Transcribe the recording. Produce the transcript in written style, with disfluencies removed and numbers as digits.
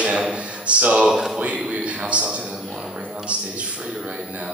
So we have something that we want to bring on stage for you right now.